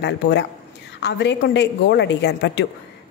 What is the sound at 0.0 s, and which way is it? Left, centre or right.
A man's voice, left.